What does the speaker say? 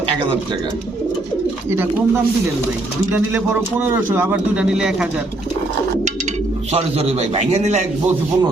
1000 টাকা। এটা কোন দাম দিলেন ভাই? দুইটা নিলে পরো 1500, আবার দুইটা নিলে 1000। সরি সরি ভাই, ভাঙে নিলে এক বলছি 15।